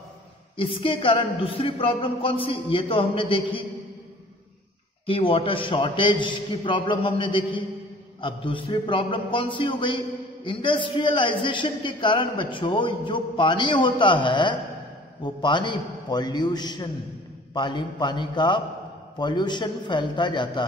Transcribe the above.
इसके कारण दूसरी प्रॉब्लम कौन सी? ये तो हमने देखी कि वाटर शॉर्टेज की प्रॉब्लम हमने देखी। अब दूसरी प्रॉब्लम कौन सी हो गई? इंडस्ट्रियलाइजेशन के कारण बच्चों जो पानी होता है वो पानी पॉल्यूशन, पानी का पॉल्यूशन फैलता जाता।